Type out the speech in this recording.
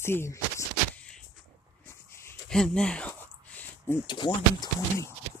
Series. And now, in 2020,